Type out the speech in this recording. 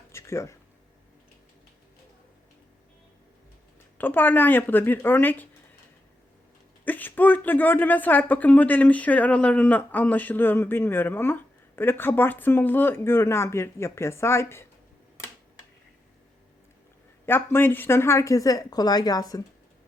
Çıkıyor. Toparlayan yapıda bir örnek. 3 boyutlu görünüme sahip. Bakın modelimiz şöyle aralarını anlaşılıyor mu bilmiyorum ama böyle kabartmalı görünen bir yapıya sahip. Yapmayı düşünen herkese kolay gelsin.